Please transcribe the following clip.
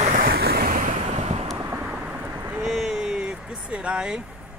Ei, o que será, hein?